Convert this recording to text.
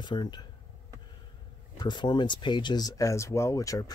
Different performance pages as well, which are